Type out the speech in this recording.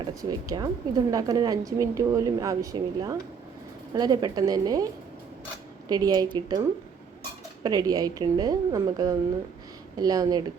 അടച്ച് വയ്ക്കാം. ഇതുണ്ടാക്കാൻ ഒരു 5 മിനിറ്റ് പോലും ആവശ്യമില്ല. വളരെ പെട്ടെന്ന് തന്നെ റെഡിയായി കിട്ടും. ഇപ്പോൾ റെഡിയായിട്ടുണ്ട്. നമുക്കതൊന്ന് എല്ലാം ഒന്ന് എടുക്കാം.